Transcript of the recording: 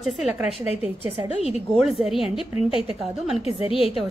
వచ్చేసి ఇలా క్రష్డ్ అయితే ఇచ్చేసాడు. ఇది గోల్డ్ జరీ అండి, ప్రింట్ అయితే కాదు, మనకి జరీ అయితే.